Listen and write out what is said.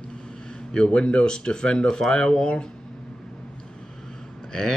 Your Windows Defender Firewall.